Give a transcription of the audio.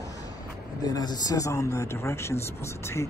And then as it says on the directions, it's supposed to take